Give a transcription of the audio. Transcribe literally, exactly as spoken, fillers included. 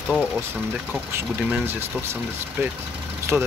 sto osamdeset, koliko su dimenzije, sto osamdeset pet, sto.